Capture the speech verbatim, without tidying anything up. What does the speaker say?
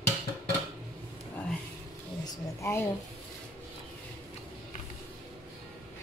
Ay, hugas muna tayo.